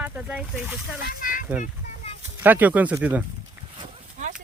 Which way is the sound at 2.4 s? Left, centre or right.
Centre.